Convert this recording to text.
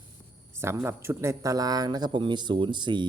สำหรับชุดในตารางนะครับผมมี 0 4